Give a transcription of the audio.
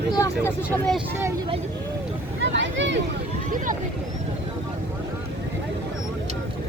তো আস্তে আস্তে সবাই এসছে। এই যে ভাই।